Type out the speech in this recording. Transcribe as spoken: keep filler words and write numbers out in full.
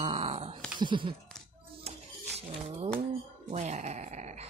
So, where?